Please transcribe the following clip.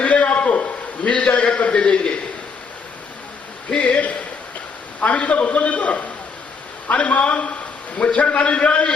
मिलेगा आपको, मिल जाएगा तब दे देंगे. फिर आम्ही तिथं बसलो तिथं आणि मग मच्छरदानी मिळाली.